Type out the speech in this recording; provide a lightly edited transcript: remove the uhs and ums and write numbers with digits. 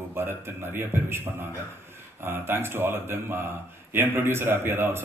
Bharat, நிறைய பேர் wish பண்ணாங்க. Thanks to all of them. N producer ஹாப்பியாக தான் அவர்.